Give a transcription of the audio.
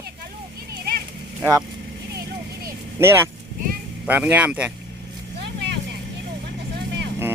กับลูกอีนี่เด้ ครับ อีนี่ลูกอีนี่ นี่นะ แม่น ปานงามแท้ เซิร์ฟแล้วเนี่ยอีลูกมันก็เซิร์ฟแล้ว